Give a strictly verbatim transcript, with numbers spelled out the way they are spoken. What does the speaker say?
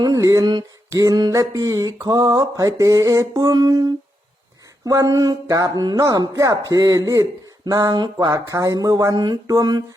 ลินกินและปีขอไผเตปุ้ม วันกัดน้อมเปียเพลิดนางกว่าขายเมื่อวันตวม